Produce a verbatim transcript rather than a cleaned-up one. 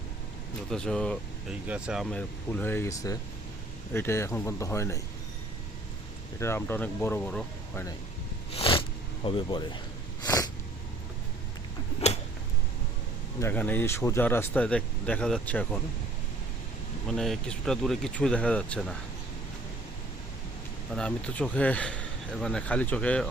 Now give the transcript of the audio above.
অথচ এই গাছে আমের ফুল হয়ে গেছে, এটাই এখন পর্যন্ত হয় নাই। এটার আমটা অনেক বড় বড়, হয় নাই, হবে পরে। দেখেন এই সোজা রাস্তায় দেখা যাচ্ছে এখন, মানে কিছুটা দূরে কিছুই দেখা যাচ্ছে না। মানে আমি তো চোখে, মানে খালি চোখে।